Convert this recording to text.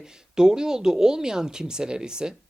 Doğru yolda olmayan kimseler ise.